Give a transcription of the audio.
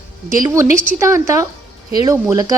ಗೆಲುವು ನಿಶ್ಚಿತ ಅಂತ ಹೇಳೋ ಮೂಲಕ.